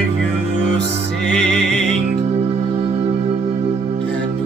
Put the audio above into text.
You sing. And